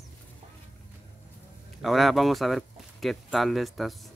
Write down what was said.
Ahora vamos a ver qué tal estas.